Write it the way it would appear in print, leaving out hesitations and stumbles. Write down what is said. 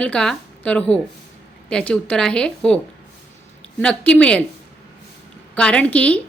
का? तर हो. त्याचे उत्तर आहे हो, नक्की मिळेल. कारण की